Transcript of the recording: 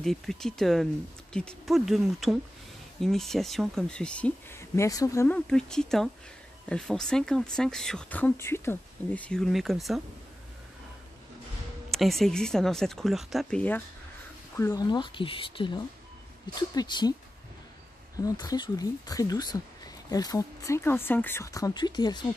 Des petites peaux de mouton, initiation comme ceci. Mais elles sont vraiment petites, hein. Elles font 55 sur 38. Attendez si je vous le mets comme ça. Et ça existe, hein, dans cette couleur tape. Et il y a couleur noire qui est juste là. C'est tout petit. Vraiment très jolie, très douce. Elles font 55 sur 38 et elles sont